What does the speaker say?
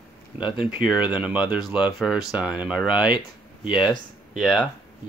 Nothing purer than a mother's love for her son, am I right? Yes? Yeah?